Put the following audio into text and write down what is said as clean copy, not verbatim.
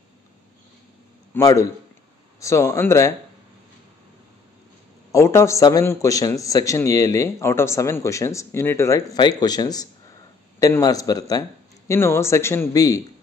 Module. So ಅಂದರೆ out of seven questions, section ಎಲ್ಲಿ out of seven questions you need to write five questions, 10 marks ಬರುತ್ತೆ. ಇನ್ನು section B.